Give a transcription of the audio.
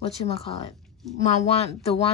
Whatchamacallit? The